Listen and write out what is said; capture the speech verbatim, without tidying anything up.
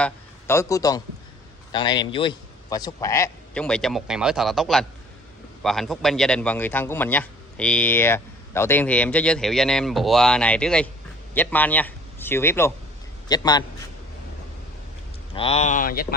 Tối cuối tuần tràn đầy niềm vui và sức khỏe, chuẩn bị cho một ngày mới thật là tốt lành và hạnh phúc bên gia đình và người thân của mình nha. Thì đầu tiên thì em sẽ giới thiệu cho anh em bộ này trước đi, Jetman nha, siêu vi ai pi luôn, Jetman. Đó, Jetman.